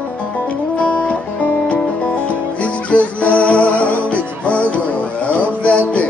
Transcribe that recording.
It's just love, it's a puzzle. I hope that.